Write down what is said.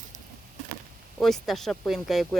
Ось та шапинка, яку